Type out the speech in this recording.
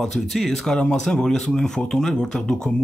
Ապացույցի, ես կարամ ասեմ, որ ես ունեմ ֆոտոներ, որտեղ դու քո